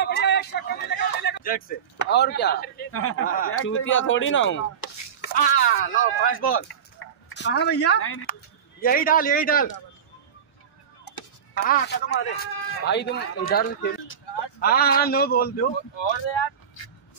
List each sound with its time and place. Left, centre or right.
0.0 s a sound: centre
2.0 s a man's voice: centre
11.5 s a man's voice: centre
15.9 s speech: left